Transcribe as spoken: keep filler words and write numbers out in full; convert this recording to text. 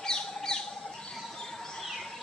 (no speech)